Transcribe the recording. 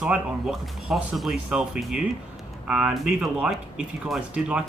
On what could possibly sell for you. Leave a like if you guys did like.